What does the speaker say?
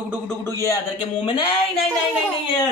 डुक डुक डुक, ये हैदर के मुंह में नहीं नहीं नहीं नहीं नहीं, ये।